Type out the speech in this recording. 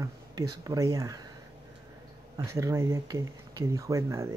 Empiezo por ahí a hacer una idea que dijo Edna.